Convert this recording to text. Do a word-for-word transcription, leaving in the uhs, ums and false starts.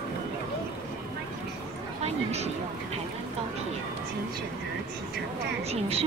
欢迎使用台湾高铁，请选择启程站，请输。